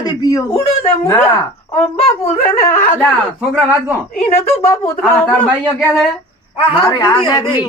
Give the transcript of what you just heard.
પીયો. ઉડો ને મુડો. ના. ઓ બાપુ છે ને આ લા છોકરા વાત કહો. ઈ નતું બાપુ તો. આ તાર ભાઈ કે છે? આ મારે આ છે કે નહીં?